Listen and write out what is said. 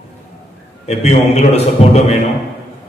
எப்பயும் உங்களோட சப்போர்ட்டும் வேணும்.